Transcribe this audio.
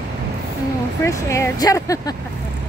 Ano, fresh air. Charot.